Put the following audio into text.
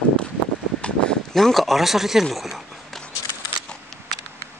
なんか荒らされてるのかな。